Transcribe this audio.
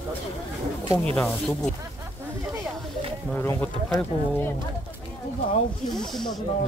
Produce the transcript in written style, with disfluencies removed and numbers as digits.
콩이랑 두부 뭐 이런 것도 팔고.